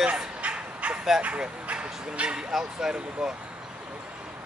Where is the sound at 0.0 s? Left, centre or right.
Right.